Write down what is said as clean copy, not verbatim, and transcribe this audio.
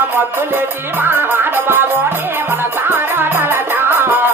మద్దులేటి మహానుభావుని మనసారా తలచా.